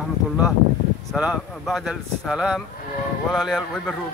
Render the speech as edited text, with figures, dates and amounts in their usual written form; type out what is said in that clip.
Raxmatullah. Salaam bacda salaam, walaalayaal, wayba.